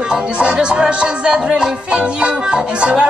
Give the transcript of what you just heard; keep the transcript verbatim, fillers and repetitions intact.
These are the expressions that really fit you. And so I.